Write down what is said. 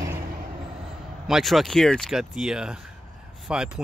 My truck here, it's got the 5.